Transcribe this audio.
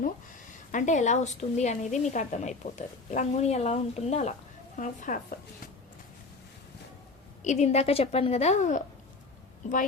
అంటే ఎలా వస్తుంది అనేది మీకు అర్థమైపోతుంది. లంగోని ఎలా ఉంటుందో అలా హాఫ్ హాఫ్. ఇది ఇందాక చెప్పాను కదా.